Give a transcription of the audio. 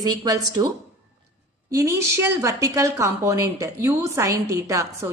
Is equals to initial vertical component u sin theta. So